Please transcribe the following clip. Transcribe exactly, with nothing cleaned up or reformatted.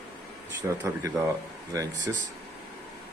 Dişler tabii ki daha renksiz.